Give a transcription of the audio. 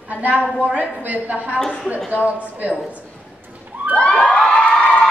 And now Warwick with The House That Dance Built.